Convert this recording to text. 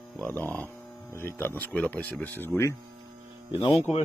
Lá dar uma ajeitada nas coisas para receber esses guri. E nós vamos conversar.